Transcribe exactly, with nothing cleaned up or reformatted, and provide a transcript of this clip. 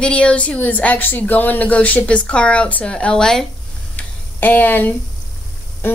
Videos, he was actually going to go ship his car out to L A, and